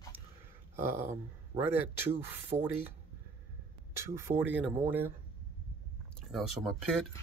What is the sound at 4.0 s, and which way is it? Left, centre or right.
Speech, centre.